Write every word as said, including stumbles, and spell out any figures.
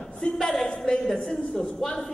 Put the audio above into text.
Sinbad explained that since those qualifications